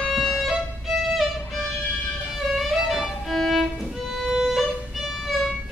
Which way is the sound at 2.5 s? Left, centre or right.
Centre.